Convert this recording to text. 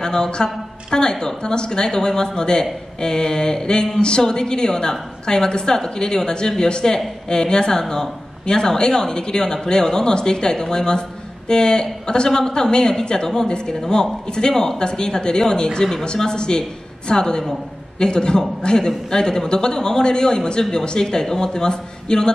勝たないと楽しくないと思いますので、連勝できるような開幕スタート切れるような準備をして、皆さんを笑顔にできるようなプレーをどんどんしていきたいと思います。で、私は多分メインはピッチャーと思うんですけれども、いつでも打席に立てるように準備もしますし、サードでもレフトでもライトでもどこでも守れるようにも準備をしていきたいと思ってます。いろんな。